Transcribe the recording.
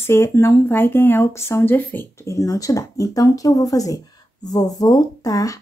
Você não vai ganhar a opção de efeito, ele não te dá. Então, o que eu vou fazer? Vou voltar.